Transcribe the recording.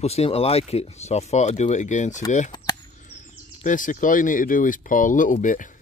People seem to like it, so I thought I'd do it again today. Basically, all you need to do is pour a little bit.